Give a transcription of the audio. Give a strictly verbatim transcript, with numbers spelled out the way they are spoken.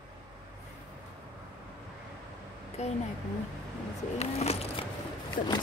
Cây này của mình, mình sẽ tận.